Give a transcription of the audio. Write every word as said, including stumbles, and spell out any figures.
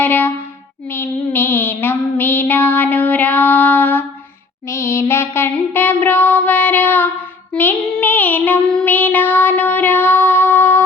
నిన్నే నమ్మినానురా, నీలకంఠ బ్రోవరా నిన్నే నమ్మినానురా.